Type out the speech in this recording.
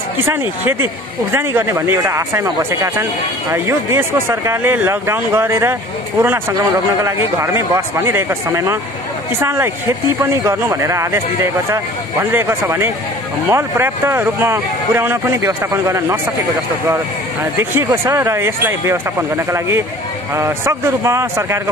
किसानी खेती उब्जानी गर्ने भन्ने एउटा आशयमा बसेका छन्। यो देशको सरकारले लकडाउन गरेर कोरोना संक्रमण रोक्नका लागि घरमै बस भनिरहेको समयमा किसानलाई खेती पनि गर्नु भनेर आदेश दिइरहेको छ, भनिरहेको छ भने मल पर्याप्त रूपमा पुर्याउन पनि व्यवस्थापन गर्न नसकेको जस्तो देखिएको छ र यसलाई व्यवस्थापन गर्नका लागि सक्दो रूपमा सरकारको।